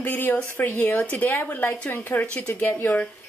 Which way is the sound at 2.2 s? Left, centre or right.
Left.